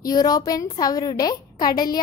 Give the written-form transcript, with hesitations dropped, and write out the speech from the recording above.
Europeans അവരുടെ കടൽ.